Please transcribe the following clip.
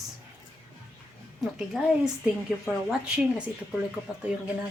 Okay guys, thank you for watching kasi itutuloy ko pa to yung ginagawa.